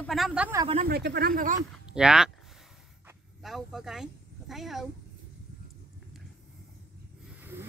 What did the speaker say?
Bà Năm tấm rồi, bà Năm rồi chụp bà Năm rồi con. Dạ. Đâu coi cái, có thấy không?